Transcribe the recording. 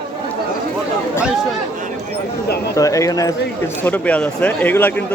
তো এখানে কিছু ছোট পেঁয়াজ আছে, এগুলা কিন্তু।